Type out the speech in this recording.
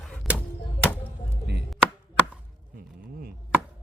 นี่